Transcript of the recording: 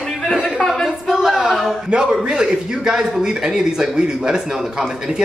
Leave it in the comments below. No, but really, if you guys believe any of these like we do, let us know in the comments. And if you